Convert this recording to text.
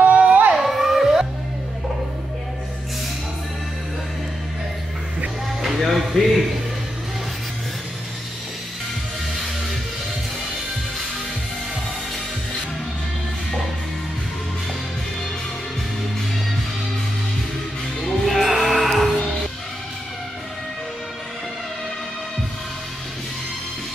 Young P.